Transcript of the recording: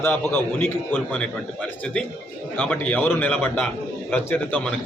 దాదాపుగా ఉనికి కోల్పోయినటువంటి పరిస్థితి. కాబట్టి ఎవరు నిలబడ్డా ప్రత్యర్థితో మనకు.